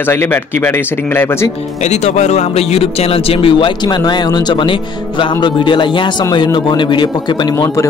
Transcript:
अहिले bat keypad setting मिलाएपछि। यदि तपाईँहरू हाम्रो YouTube channel GMD वाइटीमा नयाँ हुनुहुन्छ भने र हाम्रो भिडियोलाई यहाँसम्म हेर्नुभयो भने भिडियो पक्कै पनि मन पर्यो।